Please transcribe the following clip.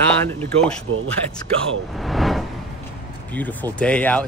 Non-negotiable. Let's go. Beautiful day out.